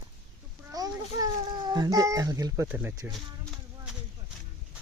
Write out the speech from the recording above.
అంతే, అలాగ వెళ్ళిపోతున్నా చూడు.